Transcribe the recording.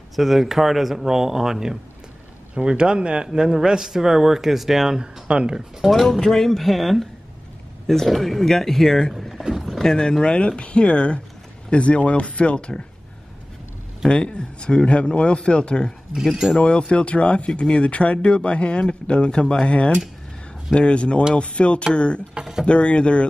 so the car doesn't roll on you. So we've done that, and then the rest of our work is down under. Oil drain pan is what we got here, and then right up here is the oil filter. Right? So we would have an oil filter. To get that oil filter off, you can either try to do it by hand. If it doesn't come by hand, there is an oil filter. There are either